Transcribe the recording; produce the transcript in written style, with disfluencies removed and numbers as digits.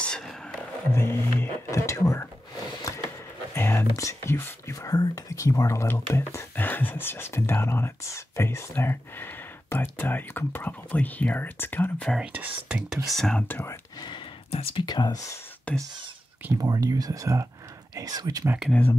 The Tour. And you've heard the keyboard a little bit. It's just been down on its face there. But you can probably hear it's got a very distinctive sound to it. That's because this keyboard uses a switch mechanism.